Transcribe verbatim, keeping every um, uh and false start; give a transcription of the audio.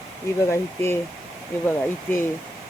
ही बघा इथे, हे बघा इथे.